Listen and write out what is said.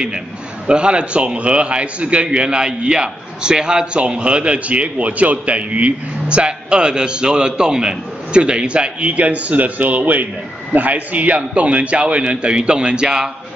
能，而它的总和还是跟原来一样，所以它总和的结果就等于在2的时候的动能，就等于在1跟4的时候的位能，那还是一样，动能加位能等于动能加。